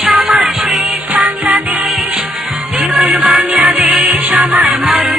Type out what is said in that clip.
আমার শেষ বাংলাদেশ, জীবন বাংলাদেশ আমার মরণ।